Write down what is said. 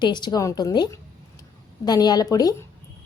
టేస్ట్గా ఉంటుంది. ధనియాల పొడి.